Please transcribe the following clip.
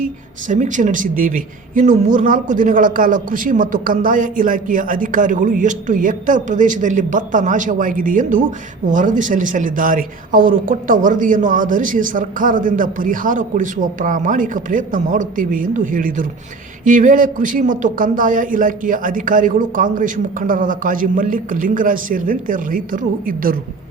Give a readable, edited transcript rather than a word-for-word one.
ಸಮೀಕ್ಷೆ ನಡೆಸಿದ್ದೇವೆ. ಇನ್ನು 3-4 ದಿನಗಳ ಕಾಲ ಕೃಷಿ ಮತ್ತು ಕಂದಾಯ ಇಲಾಖೆಯ ಅಧಿಕಾರಿಗಳು ಎಷ್ಟು ಹೆಕ್ಟೇರ್ ಪ್ರದೇಶದಲ್ಲಿ ಭತ್ತ ನಾಶವಾಗಿದೆ ಎಂದು ವರದಿ ಸಲ್ಲಿಸಲಿದ್ದಾರೆ. ಅವರು ಕೊಟ್ಟ ವರದಿಯನ್ನು ಆಧರಿಸಿ ಸರ್ಕಾರದಿಂದ ಪರಿಹಾರ ಕೊಡಿಸುವ ಪ್ರಾಮಾಣಿಕ ಪ್ರಯತ್ನ ಮಾಡುತ್ತೇವೆ ಎಂದು ಹೇಳಿದರು. ಈ ವೇಳೆ ಕೃಷಿ ಮತ್ತು ಕಂದಾಯ ಇಲಾಖೆಯ ಅಧಿಕಾರಿಗಳು, ಕಾಂಗ್ರೆಸ್ ಮುಖಂಡರಾದ ಕಾಜಿ ಮಲ್ಲಿಕ್, ಲಿಂಗರಾಜ್ ಸೇರಿದಂತೆ ರೈತರು ಇದ್ದರು.